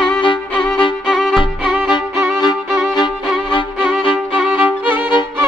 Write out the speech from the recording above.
(no speech)